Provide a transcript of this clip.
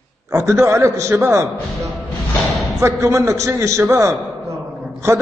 اعتدوا عليك الشباب؟ لا. فكوا منك شيء الشباب؟ لا.